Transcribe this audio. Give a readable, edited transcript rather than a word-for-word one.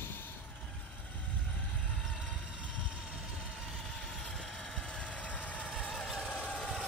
(no speech)